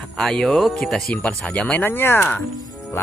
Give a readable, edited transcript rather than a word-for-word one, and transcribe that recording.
Ayo kita simpan saja mainannya.